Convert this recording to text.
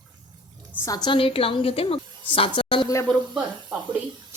साचा नीट लावून घेते. मग साचा लागल्याबरोबर पापडी.